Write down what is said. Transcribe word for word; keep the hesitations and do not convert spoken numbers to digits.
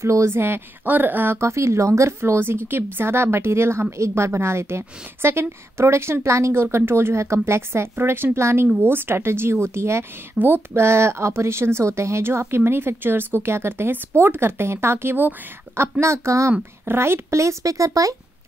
Flows हैं और काफ़ी लॉन्गर फ्लोज हैं, क्योंकि ज़्यादा मटेरियल हम एक बार बना लेते हैं। Second, production planning और कंट्रोल जो है कम्प्लेक्स है। प्रोडक्शन प्लानिंग वो स्ट्रेटजी होती है, वो ऑपरेशंस होते हैं जो आपके मैन्युफैक्चरर्स को क्या करते हैं, सपोर्ट करते हैं ताकि वो अपना काम राइट प्लेस पे कर पाए।